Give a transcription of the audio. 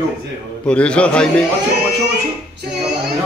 Por eso a Jaime. 8, 8, 8. Sí.